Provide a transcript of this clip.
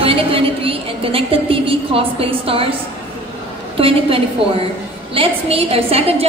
2023 and Connected TV Cosplay Stars 2024. Let's meet our second